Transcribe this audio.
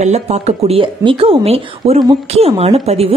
பார்க்கக்கூடிய மிகவுமே ஒரு முக்கியமான பதிவு.